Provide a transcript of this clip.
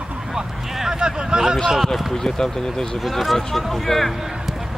Ale myślę, że jak pójdzie tam, to nie dość, że będzie walczył, kurwa.